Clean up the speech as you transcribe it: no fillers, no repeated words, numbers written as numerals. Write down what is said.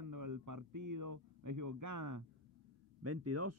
El partido, México gana 22.